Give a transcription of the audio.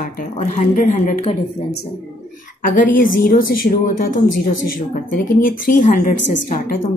है और 100 100 का डिफरेंस है। अगर ये 0 से शुरू होता है तो हम 0 से शुरू करते हैं, लेकिन ये 300 से स्टार्ट है तो हम।